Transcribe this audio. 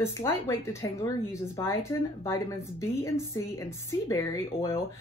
This lightweight detangler uses biotin, vitamins B and C, and seaberry oil